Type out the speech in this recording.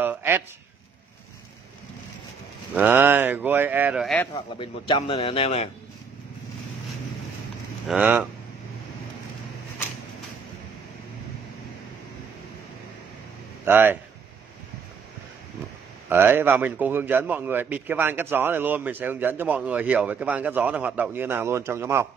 RS. Đấy, Wave RS hoặc là bình 100 đây này anh em này. Đó. Đây. Đấy, và mình cũng hướng dẫn mọi người bịt cái van cắt gió này luôn. Mình sẽ hướng dẫn cho mọi người hiểu về cái van cắt gió này hoạt động như thế nào luôn trong nhóm học.